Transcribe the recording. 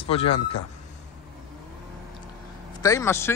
Niespodzianka. W tej maszynie.